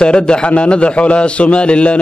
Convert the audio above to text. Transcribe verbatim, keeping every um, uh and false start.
Wasaaradda Xanaanada Xoolaha Somaliland.